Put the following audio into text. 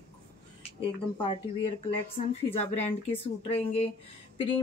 एकदम party wear collection, फिजा brand के suit रहेंगे।